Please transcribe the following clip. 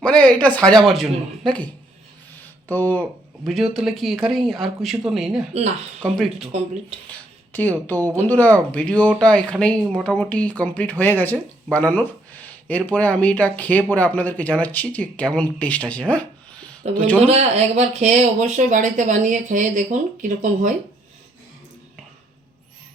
মানে এটা সাজাবার জন্য নাকি? তো ভিডিও তাহলে কি এখানেই, আর কিছু তো নেই না? না। কমপ্লিট তো? কমপ্লিট। ঠিক আছে, তো বন্ধুরা ভিডিওটা এখানেই মোটামুটি কমপ্লিট হয়ে গেছে বানানোর। এরপরে আমি এটা খেয়ে পরে আপনাদেরকে জানাচ্ছি যে কেমন টেস্ট আছে। হ্যাঁ, তো বন্ধুরা একবার খেয়ে অবশ্যই বাড়িতে বানিয়ে খেয়ে দেখুন কীরকম হয়।